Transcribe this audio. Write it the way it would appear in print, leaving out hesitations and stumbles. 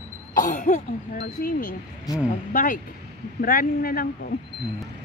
Mag-swimming, mag-bike, running na lang po.